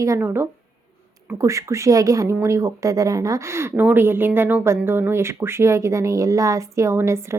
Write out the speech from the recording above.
ಈಗ ನೋಡು, ಖುಷಿ ಖುಷಿಯಾಗಿ ಹನಿಮೂನಿಗೆ ಹೋಗ್ತಾ ಇದ್ದಾರೆ ಅಣ್ಣ. ನೋಡು, ಎಲ್ಲಿಂದನೋ ಬಂದವನು ಎಷ್ಟು ಖುಷಿಯಾಗಿದ್ದಾನೆ, ಎಲ್ಲ ಆಸ್ತಿ ಅವನ ಹೆಸ್ರಲ್ಲಿ.